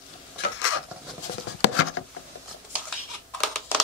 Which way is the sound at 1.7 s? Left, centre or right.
Left.